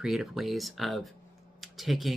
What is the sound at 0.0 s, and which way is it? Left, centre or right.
Speech, centre.